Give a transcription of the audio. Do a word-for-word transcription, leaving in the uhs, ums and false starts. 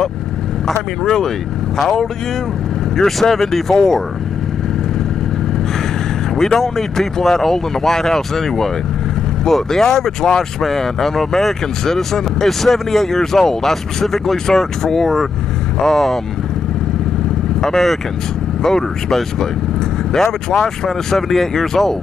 I mean, really, how old are you? You're seventy-four. We don't need people that old in the White House anyway. Look, the average lifespan of an American citizen is seventy-eight years old. I specifically searched for um, Americans, voters, basically. The average lifespan is seventy-eight years old.